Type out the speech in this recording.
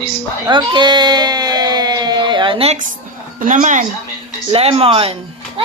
Okay. Next. Ito naman. Lemon.